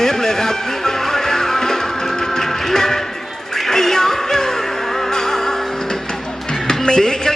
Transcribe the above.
ฟเลยครับ สี